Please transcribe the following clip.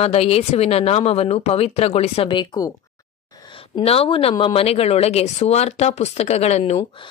ಯೇಸುವಿನ ನಾಮವನ್ನು ಪವಿತ್ರಗೊಳಿಸಬೇಕು. ನಾವು ನಮ್ಮ ಮನೆಗಳೊಳಗೆ ಸುವಾರ್ತಾ ಪುಸ್ತಕಗಳನ್ನು.